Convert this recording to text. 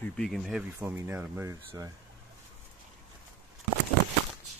Too big and heavy for me now to move, so.